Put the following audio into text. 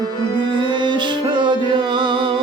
বিসর্জন।